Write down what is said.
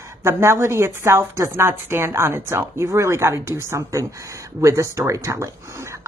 The melody itself does not stand on its own. You've really got to do something with the storytelling.